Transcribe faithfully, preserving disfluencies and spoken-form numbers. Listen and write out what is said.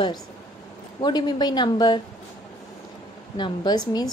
What do you mean by number? Numbers means